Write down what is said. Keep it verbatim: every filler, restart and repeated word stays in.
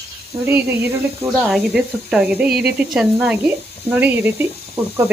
ನೋಡಿ, ಈಗ ಈರುಳ್ಳಿ ಕೂಡ ಆಗಿದೆ, ಸುಟ್ಟಾಗಿದೆ. ಈ ರೀತಿ ಚೆನ್ನಾಗಿ ನೋಡಿ, ಈ ರೀತಿ ಹುರ್ಕೋಬೇಕು.